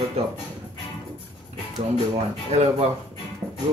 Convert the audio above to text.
Up. It's gonna be one hell of a.